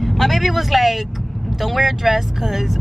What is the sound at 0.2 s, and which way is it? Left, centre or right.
A man's voice, centre.